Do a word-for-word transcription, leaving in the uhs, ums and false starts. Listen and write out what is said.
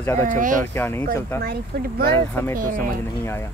ज़्यादा चलता है और क्या नहीं चलता। हमें तो समझ नहीं आया।